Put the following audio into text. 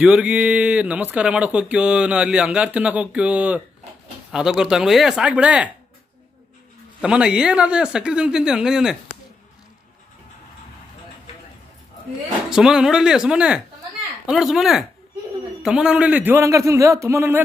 ದೇವ್ರಿಗೆ ನಮಸ್ಕಾರ ಮಾಡಕ್ಕೆ ಹೋಗ್ಯೋ, ನಾ ಅಲ್ಲಿ ಅಂಗಾರ ತಿನ್ನಕ್ಕೆ ಹೋಗ್ಯೋ, ಅದ ಗೊತ್ತಂಗ್ಳು. ಏ ಸಾಕು ಬಿಡೆ ತಮ್ಮನ, ಏನದ ಸಕ್ಕರೆ ತಿಂದು ತಿಂತೀನಿ ಹಂಗ ನೀನು. ಸುಮ್ಮನೆ ನೋಡಲ್ಲಿ, ಸುಮ್ಮನೆ ಅಲ್ಲಿ ನೋಡು, ಸುಮ್ಮನೆ ತಮ್ಮನ ನೋಡಲ್ಲಿ, ದೇವ್ರ ಅಂಗಾರ ತಿಂದ ತಮ್ಮನ.